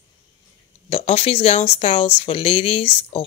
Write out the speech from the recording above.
The office gown styles for ladies or